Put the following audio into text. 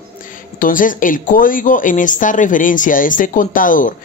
Entonces el código en esta referencia de este contador.